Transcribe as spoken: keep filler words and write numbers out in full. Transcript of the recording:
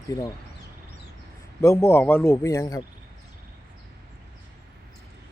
พี่น้อง เบิ่งบ่ออกว่ารูปอิหยังครับ